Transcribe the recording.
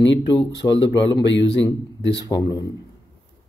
Need to solve the problem by using this formula.